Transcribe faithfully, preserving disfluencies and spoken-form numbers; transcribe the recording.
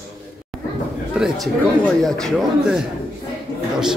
Treće kolo, ja ću ovde. Došao.